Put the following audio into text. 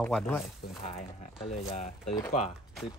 กว่าด้วย เฟืองท้ายนะฮะก็เลยจะตืดกว่าตืด